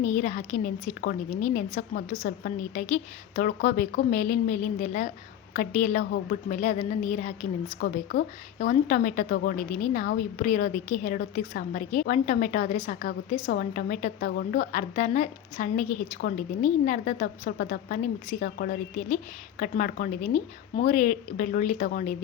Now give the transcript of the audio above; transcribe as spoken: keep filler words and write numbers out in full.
ನೀರು ಹಾಕಿ ನೆನೆಸಿಟ್ಕೊಂಡಿದ್ದೀನಿ. ನೆನ್ಸೋಕೆ ಮೊದಲು ಸ್ವಲ್ಪ ನೀಟಾಗಿ ತೊಳ್ಕೊಬೇಕು. ಮೇಲಿನ ಮೇಲಿಂದೆಲ್ಲ ಕಡ್ಡಿ ಎಲ್ಲ ಹೋಗ್ಬಿಟ್ಮೇಲೆ ಅದನ್ನು ನೀರು ಹಾಕಿ ನೆನೆಸ್ಕೋಬೇಕು. ಒಂದು ಟೊಮೆಟೊ ತೊಗೊಂಡಿದ್ದೀನಿ. ನಾವು ಇಬ್ಬರು ಇರೋದಕ್ಕೆ ಎರಡು ಹೊತ್ತಿಗೆ ಸಾಂಬಾರಿಗೆ ಒಂದು ಟೊಮೆಟೊ ಆದರೆ ಸಾಕಾಗುತ್ತೆ. ಸೊ ಒಂದು ಟೊಮೆಟೊ ತಗೊಂಡು ಅರ್ಧನ ಸಣ್ಣಗೆ ಹೆಚ್ಕೊಂಡಿದ್ದೀನಿ. ಇನ್ನು ಅರ್ಧ ದಪ್ಪ ಸ್ವಲ್ಪ ದಪ್ಪನೇ ಮಿಕ್ಸಿಗೆ ಹಾಕೊಳ್ಳೋ ರೀತಿಯಲ್ಲಿ ಕಟ್ ಮಾಡ್ಕೊಂಡಿದ್ದೀನಿ. ಮೂರು ಬೆಳ್ಳುಳ್ಳಿ ತೊಗೊಂಡಿದ್ದೀನಿ.